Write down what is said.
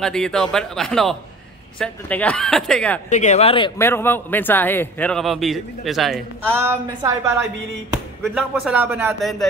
Dito, ano? Teka, teka. Sige, pare, meron ka bang mensahe? Meron ka bang mensahe? Mensahe para kay Billy. Good luck po sa laban natin.